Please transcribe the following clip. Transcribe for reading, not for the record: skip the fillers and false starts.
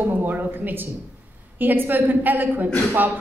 Memorial Committee. He had spoken eloquently while